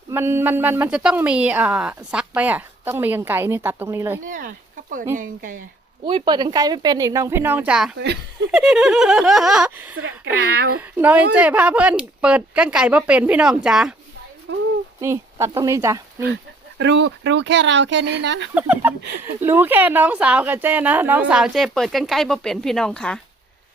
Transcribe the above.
มันจะต้องมีซักไปอ่ะ ต้องมีกรรไกรนี่ตัดตรงนี้เลย เนี่ยเขาเปิดไงไกลอ่ะ อุ้ยเปิดกรรไกรไม่เป็นอีกน้องพี่น้องจ้า กราว น้องเจพาเพื่อนเปิดกรรไกรมาเป็นพี่น้องจ้านี่ ตัดตรงนี้จ้ะนี่ รู้แค่เราแค่นี้นะ รู้แค่น้องสาวกับเจ้นะน้องสาวเจเปิดกรรไกรมาเป็นพี่น้องค่ะ